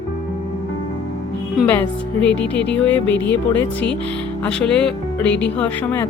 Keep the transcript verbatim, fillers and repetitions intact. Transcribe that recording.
ব্যাস, ready teddy হয়ে বেরিয়ে পড়েছি। আসলে রেডি হওয়ার সময়।